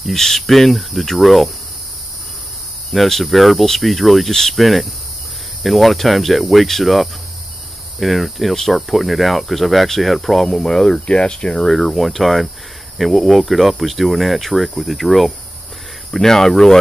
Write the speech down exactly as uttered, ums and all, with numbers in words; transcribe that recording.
You spin the drill. Now it's a variable speed drill, you just spin it. And a lot of times that wakes it up, and then it'll start putting it out, 'cause I've actually had a problem with my other gas generator one time, and what woke it up was doing that trick with the drill. But now I realize